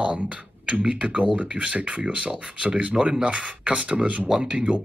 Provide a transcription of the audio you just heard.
to meet the goal that you've set for yourself. So there's not enough customers wanting your